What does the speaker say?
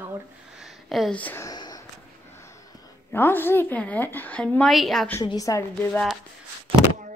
Is not sleep in it. I might actually decide to do that tomorrow.